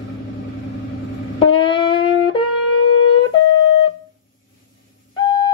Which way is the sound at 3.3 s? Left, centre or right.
Left.